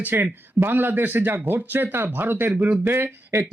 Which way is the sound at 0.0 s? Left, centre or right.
Right.